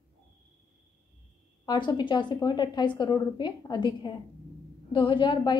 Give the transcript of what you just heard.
885.28 करोड़ रुपए अधिक है। 2022।